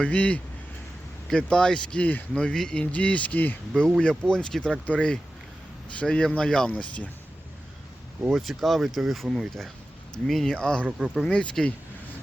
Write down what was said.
Нові китайські, нові індійські, БУ японські трактори. Все є в наявності. Кого цікавить, телефонуйте. Міні-Агро Кропивницький.